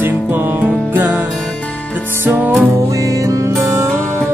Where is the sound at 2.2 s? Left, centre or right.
Right.